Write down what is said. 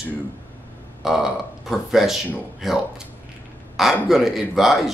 To professional help. I'm going to advise